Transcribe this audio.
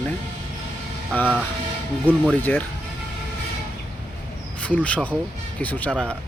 গোলমরিচের ফুলসহ কিছু চারা।